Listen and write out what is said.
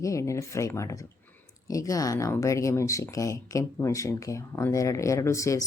ಎಣ್ಣೆಲಿ ಫ್ರೈ ಮಾಡೋದು. ಈಗ ನಾವು ಬ್ಯಾಡಗಿ ಮೆಣಸಿನ್ಕಾಯಿ, ಕೆಂಪು ಮೆಣಸಿನ್ಕಾಯಿ ಒಂದೆರಡು ಎರಡು ಸೇರಿಸಿ.